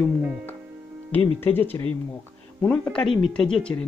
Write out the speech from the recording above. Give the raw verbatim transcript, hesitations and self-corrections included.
Y'umwuka, y'imitegekere y'umwuka. Murumve ko ari imitegekere.